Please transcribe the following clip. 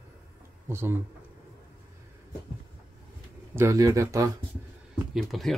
Och som döljer detta imponerande.